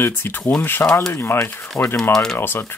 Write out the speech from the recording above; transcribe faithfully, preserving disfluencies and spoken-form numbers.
Eine Zitronenschale, die mache ich heute mal aus der